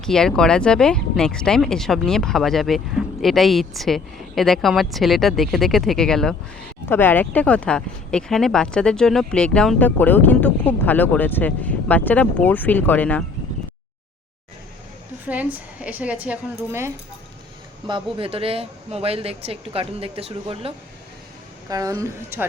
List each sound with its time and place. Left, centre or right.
0.0 s speech: centre
15.2 s a woman's voice: centre
17.8 s a woman's voice: right